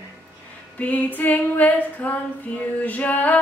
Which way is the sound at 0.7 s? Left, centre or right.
Left.